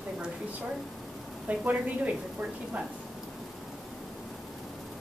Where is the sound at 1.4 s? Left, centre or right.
Right.